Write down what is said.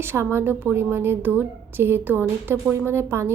সামান্য পরিমাণে দুধ, যেহেতু অনেকটা পরিমাণে পানি।